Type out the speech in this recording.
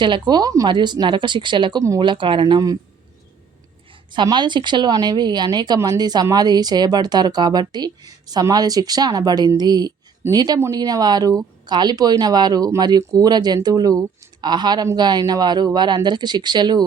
శిక్షలకు మరియు నరక శిక్షలకు మూల కారణం. సమాధి శిక్షలు అనేవి అనేక మంది సమాధి చేయబడతారు కాబట్టి సమాధి శిక్ష అనబడింది. నీట మునిగిన వారు, కాలిపోయిన వారు మరియు క్రూర జంతువులు ఆహారంగా అయిన వారు, వారందరికీ శిక్షలు.